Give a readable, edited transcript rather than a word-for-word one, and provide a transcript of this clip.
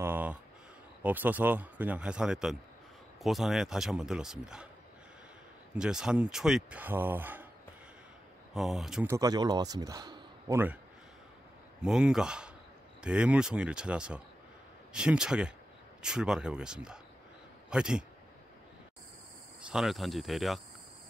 없어서 그냥 해산했던 고산에 다시 한번 들렀습니다. 이제 산 초입 중터까지 올라왔습니다. 오늘 뭔가 대물송이를 찾아서 힘차게 출발을 해보겠습니다. 화이팅! 산을 탄 지 대략